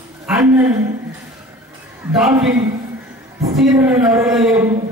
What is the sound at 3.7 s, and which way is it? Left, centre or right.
A man's voice, centre.